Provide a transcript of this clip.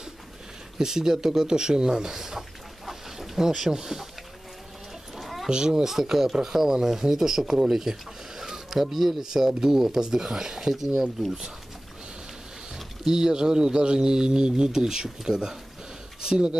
И съедят только то, что им надо. В общем, живность такая прохаванная. Не то, что кролики. Объелись, а обдуло, поздыхали. Эти не обдуются. И я же говорю, даже не дрищут никогда. Сильно.